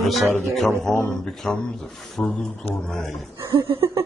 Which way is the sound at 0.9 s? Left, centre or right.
Centre.